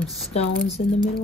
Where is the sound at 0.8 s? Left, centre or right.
Left.